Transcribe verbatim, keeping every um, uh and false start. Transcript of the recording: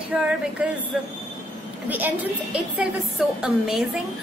Here because the entrance itself is so amazing.